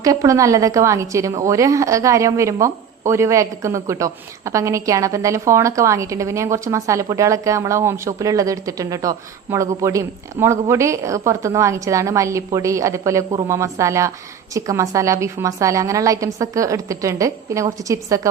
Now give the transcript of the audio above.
ഒക്കെ എപ്പോഴും നല്ലതൊക്കെ വാങ്ങിച്ചു തരും. ഒരു കാര്യം വരുമ്പം ഒരു വേഗക്ക് നിൽക്കും കേട്ടോ. അപ്പം അങ്ങനെയൊക്കെയാണ്. അപ്പം എന്തായാലും ഫോണൊക്കെ വാങ്ങിയിട്ടുണ്ട്. പിന്നെ ഞാൻ കുറച്ച് മസാലപ്പൊടികളൊക്കെ നമ്മളെ ഹോം ഷോപ്പിലുള്ളത് എടുത്തിട്ടുണ്ട് കേട്ടോ. മുളക് പൊടി പുറത്തുനിന്ന് വാങ്ങിച്ചതാണ്. മല്ലിപ്പൊടി, അതേപോലെ കുറുമ മസാല, ചിക്കൻ മസാല, ബീഫ് മസാല, അങ്ങനെയുള്ള ഐറ്റംസൊക്കെ എടുത്തിട്ടുണ്ട്. പിന്നെ കുറച്ച് ചിപ്സൊക്കെ.